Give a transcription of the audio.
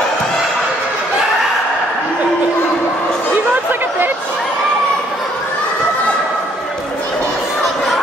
He runs like a bitch.